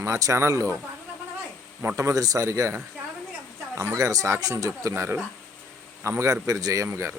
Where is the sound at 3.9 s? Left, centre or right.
Right.